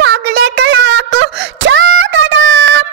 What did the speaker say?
എല്ലാവർക്കും സ്വാഗതം.